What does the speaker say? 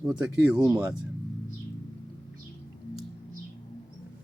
Отакий гумат.